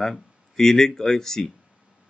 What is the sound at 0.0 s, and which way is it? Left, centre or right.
Speech, centre.